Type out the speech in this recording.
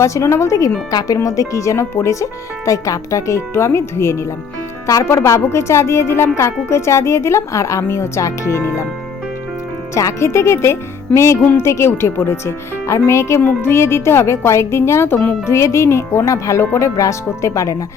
ছিল না বলতে কি, কাপের মধ্যে কি যেন পড়েছে, তাই কাপটাকে একটু আমি ধুয়ে নিলাম। তারপর বাবুকে চা দিয়ে দিলাম, কাকুকে চা দিয়ে দিলাম, আর আমিও চা খেয়ে নিলাম। চা খেতে খেতে মেয়ে ঘুম থেকে উঠে পড়েছে, আর মেয়েকে মুখ ধুইয়ে দিতে হবে। কয়েকদিন জানো তো মুখ ধুইয়ে দিইনি, ও না ভালো করে ব্রাশ করতে পারে না।